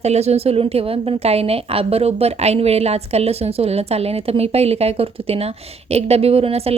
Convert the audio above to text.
लसूण सोलून ठेवा, पण काही नाही, बरोबर ऐन वेळेला आजकाल लसूण सोलणं चाललं नाही. तर मी पहिले काय करत होते ना, एक डबी भरून असं.